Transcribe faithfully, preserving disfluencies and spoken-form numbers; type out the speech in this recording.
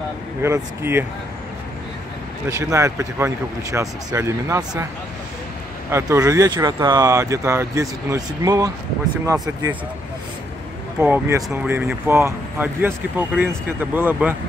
Городские. Начинает потихоньку включаться вся иллюминация. Это уже вечер, это где-то десять минут седьмого, восемнадцать десять по местному времени. По одесски, по-украински это было бы.